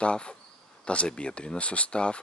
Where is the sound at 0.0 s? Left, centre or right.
Left.